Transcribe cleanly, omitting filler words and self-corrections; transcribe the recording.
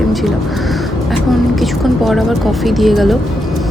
ছিল। এখন কিছুক্ষণ পর আবার কফি দিয়ে গেল।